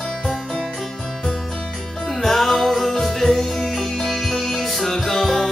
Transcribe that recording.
Now those days are gone.